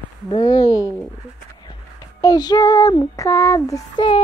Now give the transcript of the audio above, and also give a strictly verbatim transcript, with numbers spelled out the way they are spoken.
Et je me crave de.